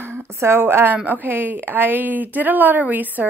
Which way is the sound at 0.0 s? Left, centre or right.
Right.